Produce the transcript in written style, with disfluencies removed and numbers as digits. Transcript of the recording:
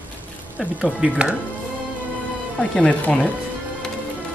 A bit of bigger. I can add on it.